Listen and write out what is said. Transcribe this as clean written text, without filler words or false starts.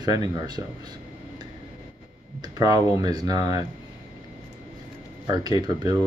Defending ourselves. The problem is not our capability.